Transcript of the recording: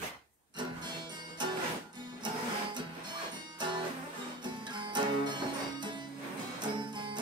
(no speech)